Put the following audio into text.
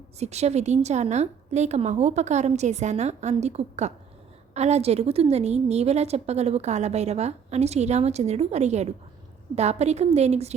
శిక్ష విధించానా లేక మహోపకారం చేశానా అంది కుక్క. అలా జరుగుతుందని నీవెలా చెప్పగలవు కాలభైరవ అని శ్రీరామచంద్రుడు అడిగాడు. దాపరికం దేనికి?